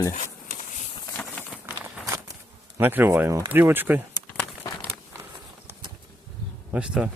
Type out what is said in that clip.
Накриваємо плівочкою. Ось так.